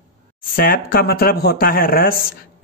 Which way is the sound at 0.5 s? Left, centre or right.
Left.